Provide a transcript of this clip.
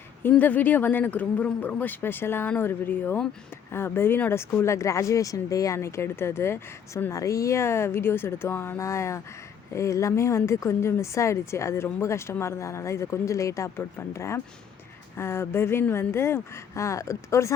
இந்த வீடியோ வந்து எனக்கு ரொம்ப ரொம்ப ரொம்ப ஸ்பெஷலான ஒரு வீடியோ. பெவினோட ஸ்கூலில் கிராஜுவேஷன் டே அன்னைக்கு எடுத்தது. ஸோ நிறைய வீடியோஸ் எடுத்தோம். ஆனால் எல்லாமே வந்து கொஞ்சம் மிஸ் ஆகிடுச்சு. அது ரொம்ப கஷ்டமாக இருந்ததுனால இதை கொஞ்சம் லேட்டாக அப்லோட் பண்ணுறேன். பெவின் வந்து ஒரு.